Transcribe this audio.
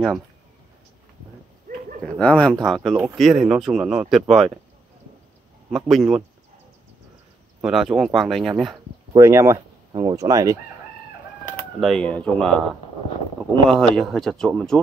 Nhầm. Kể ra mà em thả cái lỗ kia thì nói chung là nó tuyệt vời đấy. Mắc binh luôn. Ngồi ra chỗ quang quang đây anh em nhé. Quê anh em ơi, ngồi chỗ này đi. Đây nói chung là nó cũng hơi chật trộn một chút.